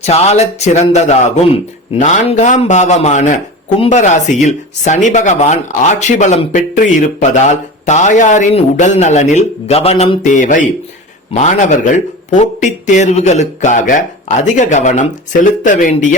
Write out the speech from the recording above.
சாலச் சிறந்ததாகும். நான்காம் பாவமான கும்பராசியில் சனி பகவான் ஆட்சி பலம் பெற்று இருப்பதால் தாயாரின் உடல் நலனில் கவனம் தேவை. மாணவர்கள் போட்டித் தேர்வுகளுக்காக அதிக கவனம் செலுத்த வேண்டிய